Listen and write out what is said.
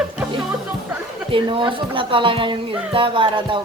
Tinusok na talaga yung isda para daw.